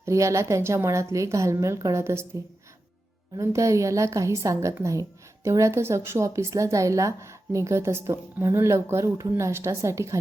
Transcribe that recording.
रियाला त्यांच्या मनातली घालमेल कळत असते, म्हणून त्या रियाला काही सांगत नाही. तेवढ्यातच अक्षू ऑफिसला जायला निघत असतो, म्हणून लवकर उठून नाश्तासाठी खाली.